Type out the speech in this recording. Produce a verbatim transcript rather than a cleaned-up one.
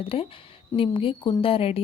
ಆದರೆ ನಿಮಗೆ ಕುಂದ ರೆಡಿ.